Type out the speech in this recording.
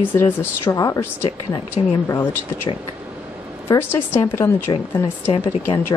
Use it as a straw or stick connecting the umbrella to the drink. First I stamp it on the drink, then I stamp it again.